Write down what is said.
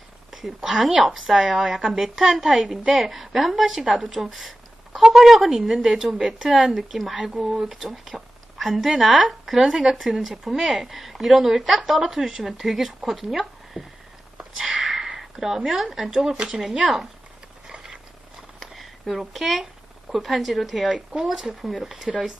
그 광이 없어요. 약간 매트한 타입인데 왜 한 번씩 나도 좀 커버력은 있는데 좀 매트한 느낌 말고 이렇게 좀 이렇게 안 되나? 그런 생각 드는 제품에 이런 오일 딱 떨어뜨려 주시면 되게 좋거든요. 자, 그러면 안쪽을 보시면요. 이렇게 골판지로 되어 있고 제품이 이렇게 들어있어요.